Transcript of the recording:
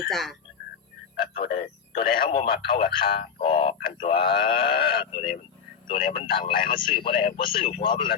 จ้ะ ตัวใดเฮาบ่มักเขาก็คัดออกคันตัว ตัวใดมันดังหลายเฮาซื้อบ่ได้ บ่ซื้อหัวมันละ